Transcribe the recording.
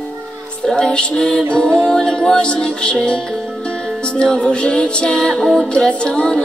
Straszny ból, głośny krzyk, znowu życie utracone.